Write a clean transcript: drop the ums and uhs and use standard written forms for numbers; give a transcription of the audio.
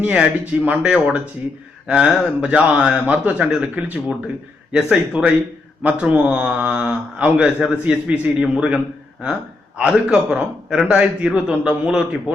அடித்து மண்டையை உடச்சி மருத்துவ சான்றிதழை கிழிச்சு போட்டு எஸ்ஐ துறை மற்றும் அவங்க சேர்ந்த சிஎஸ்பி சிடி முருகன், அதுக்கப்புறம் 2021 மூலவற்றி.